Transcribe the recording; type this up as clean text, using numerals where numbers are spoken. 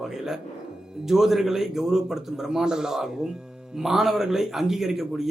வகையில் ஜோதிடர்களை கௌரவப்படுத்தும் பிரம்மாண்ட விழாவாகவும் மாணவர்களை அங்கீகரிக்கக்கூடிய.